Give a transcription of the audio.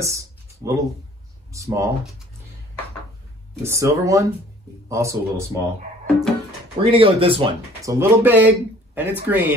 This a little small. The silver one, also a little small. We're gonna go with this one. It's a little big and it's green.